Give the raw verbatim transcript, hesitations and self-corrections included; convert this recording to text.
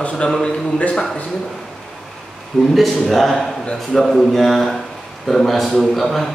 Sudah memiliki BUMDes, Pak, di sini, Pak? BUMDes sudah, sudah. Sudah punya, termasuk apa?